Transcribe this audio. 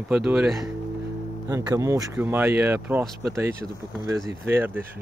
Pădure, încă mușchiul mai proaspăt aici, după cum vezi, e verde și